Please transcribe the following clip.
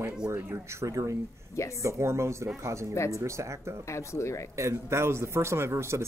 Where you're triggering the hormones that are causing your uterus to act up. Absolutely right. And that was the first time I've ever said a